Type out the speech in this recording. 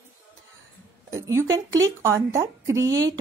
You can click on the create